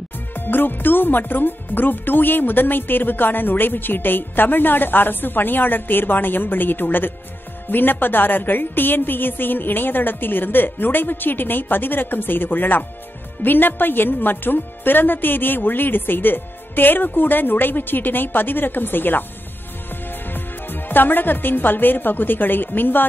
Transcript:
Group 2 மற்றும் group 2A முதன்மை தேர்வுக்கான நுழைவுச் சீட்டை தமிழ்நாடு அரசு பணியாளர் தேர்வாணையம் வெளியிட்டுள்ளது. விண்ணப்பதாரர்கள் TNPSCயின் இணையதளத்தில் இருந்து நுழைவுச் சீட்டினை பதிவிறக்கம் செய்து கொள்ளலாம். விண்ணப்ப எண் மற்றும் பிறந்த தேதியை உள்ளீடு செய்து தேர்வுக்கூட நுழைவுச் சீட்டினை பதிவிறக்கம் செய்யலாம். தமிழகத்தின் பல்வேறு பகுதிகளில் மின்வாரிய